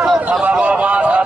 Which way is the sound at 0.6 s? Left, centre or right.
Right.